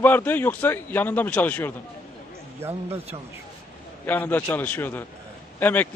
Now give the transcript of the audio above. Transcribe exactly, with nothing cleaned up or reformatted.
Vardı yoksa yanında mı çalışıyordun? Yanında çalışıyor. Yanında çalışıyordu. Emekli.